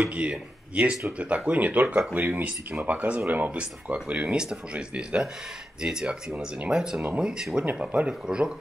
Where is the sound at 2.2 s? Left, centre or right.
Right.